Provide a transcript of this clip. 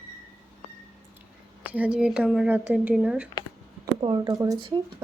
আজকে এটা আমার রাতের ডিনার, তো পরোটা করেছি।